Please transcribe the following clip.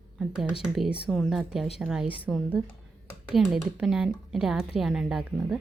അത്യാവശ്യം പീസും ഉണ്ട്, അത്യാവശ്യം റൈസും ഉണ്ട്, ഒക്കെയുണ്ട്. ഇതിപ്പോൾ ഞാൻ രാത്രിയാണ് ഉണ്ടാക്കുന്നത്.